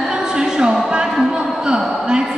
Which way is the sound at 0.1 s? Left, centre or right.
Centre.